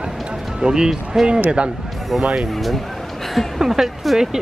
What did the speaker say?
여기 스페인 계단, 로마에 있는. 말투 왜 이래?